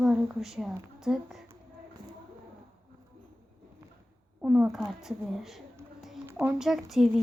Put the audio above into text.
Böyle köşeye attık. Uno kartı 1. Oyuncak TV.